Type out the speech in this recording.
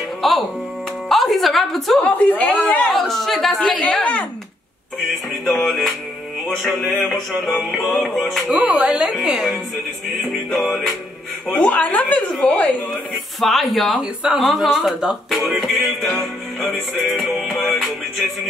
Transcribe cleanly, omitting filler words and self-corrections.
Oh, he's a rapper too. Oh, he's AM. Oh shit, that's AM. Excuse me, darling. What's your name? What's your number? Ooh, I like him. Said, excuse me, darling. Ooh, I love his voice. Fire. He sounds real seductive. Give that. I be saying, oh my, don't be chasing.